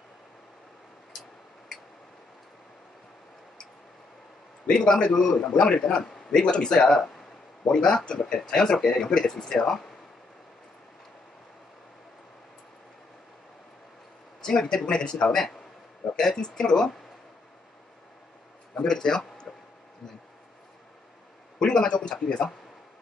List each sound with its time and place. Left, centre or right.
4.6 s a man's voice: centre
14.4 s a man's voice: centre
18.8 s speech: centre
21.6 s a man's voice: left